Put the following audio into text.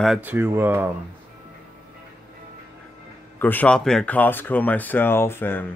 I had to go shopping at Costco myself and